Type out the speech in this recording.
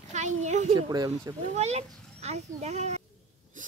নিচে পড়ে যাবে, নিচে পড়ে। বললেন। দেখা।